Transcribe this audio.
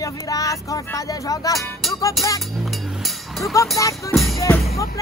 Virar as costas, fazer jogar no complexo, do complexo do DJ, do complexo.